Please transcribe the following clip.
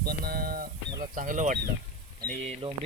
पण मला चांगलं वाटलं आणि लोंबी.